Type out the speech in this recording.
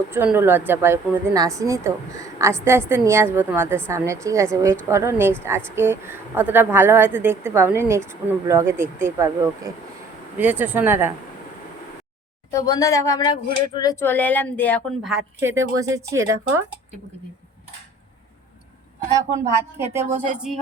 প্রচণ্ড লজ্জা পায়, কোনোদিন আসেনি তো। আস্তে আস্তে নিয়ে আসবো তোমাদের সামনে, ঠিক আছে? ওয়েট করো। নেক্সট আজকে অতটা ভালো হয়তো দেখতে পাওনি, নেক্সট কোনো ব্লগে দেখতেই পাবে ওকে, বুঝেছো সোনারা? তো বন্ধুরা দেখো আমরা ঘুরে টুরে চলে এলাম, দিয়ে এখন ভাত খেতে বসেছি। দেখো এখন ভাত খেতে বসেছি।